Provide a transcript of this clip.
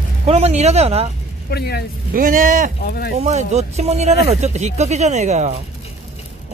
これもニラだよな。これニラです。ぶねえ。危ない。お前どっちもニラなのちょっと引っ掛けじゃねえかよ。